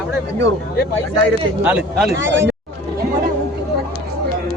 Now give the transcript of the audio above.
500, 2500.